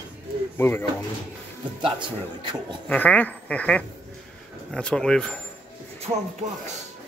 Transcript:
Moving on. But that's really cool. That's what we've... It's $12.